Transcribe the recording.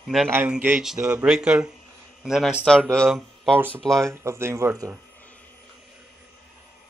And then I engage the breaker, and then I start the power supply of the inverter.